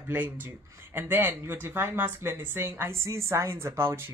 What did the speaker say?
Blamed you. And then your divine masculine is saying, I see signs about you.